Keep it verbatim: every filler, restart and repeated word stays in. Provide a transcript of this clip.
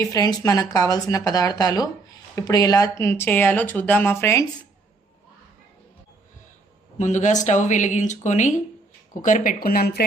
Friends, మనకు కావాల్సిన పదార్థాలు. ఇప్పుడు ఎలా చేయాలో చూద్దామా ఫ్రెండ్స్? ముందుగా స్టవ్ వెలిగించుకొని కుక్కర్ పెట్టుకున్నాను ఫ్రెండ్స్.